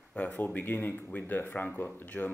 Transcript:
For beginning with the Franco-German.